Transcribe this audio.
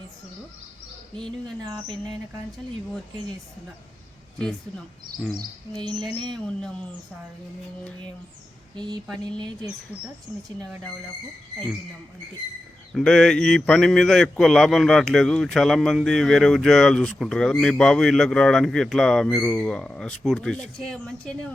చేస్తుండు. నేను ఇక నా పెళ్ళైన కాంచెలు ఈ వర్కే చేస్తున్నాం. ఇంకా ఇంట్లోనే ఉన్నాము సార్. మేము ఏం ఈ పనిలే చేసుకుంటా చిన్న చిన్నగా డెవలప్ అవుతున్నాం అంతే. అంటే ఈ పని మీద ఎక్కువ లాభం రావట్లేదు, చాలా మంది వేరే ఉద్యోగాలు చూసుకుంటారు కదా. మీ బాబు ఇళ్ళకు రావడానికి ఎట్లా మీరు స్ఫూర్తి ఇచ్చారు? మంచిగానే.